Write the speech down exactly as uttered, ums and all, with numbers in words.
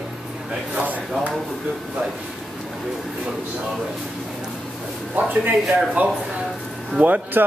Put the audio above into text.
Don't, don't overcook the bacon. What you need there, folks? What? Uh,